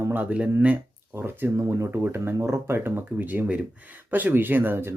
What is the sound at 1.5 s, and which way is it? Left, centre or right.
Speech, right.